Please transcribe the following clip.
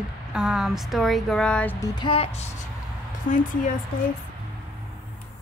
Story garage detached, plenty of space.